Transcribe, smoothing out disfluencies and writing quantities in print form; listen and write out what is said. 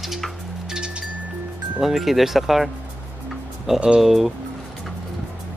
Oh, Mickey, there's a car. Uh-oh.